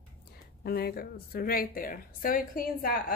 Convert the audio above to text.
And there it goes right there. So it cleans that